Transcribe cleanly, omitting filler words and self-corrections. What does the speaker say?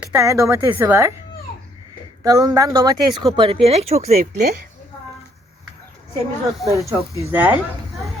İki tane domatesi var. Dalından domates koparıp yemek çok zevkli. Semizotları çok güzel.